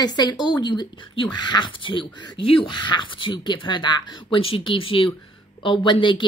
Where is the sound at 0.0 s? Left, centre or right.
Centre.